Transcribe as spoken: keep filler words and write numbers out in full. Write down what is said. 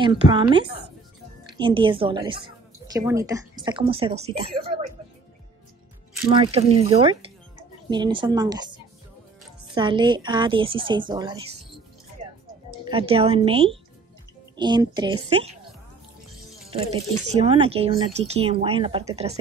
En Promise en diez dólares. Qué bonita, está como sedosita. Mark of New York. Miren esas mangas. Sale a dieciséis dólares. Adele and May en trece. Repetición. Aquí hay una D K N Y en la parte trasera.